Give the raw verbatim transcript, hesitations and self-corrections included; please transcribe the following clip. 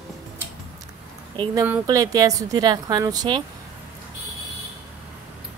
એકદમ ઉકળે ત્યાં સુધી રાખવાનું છે.